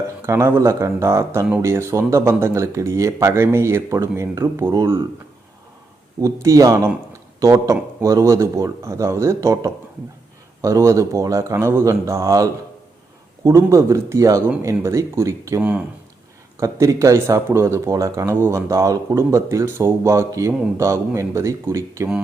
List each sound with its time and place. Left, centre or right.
0.2 s speech: right
6.1 s speech: right
10.6 s speech: right